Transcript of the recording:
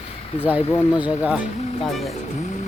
যাইব অন্য জায়গা কাজে।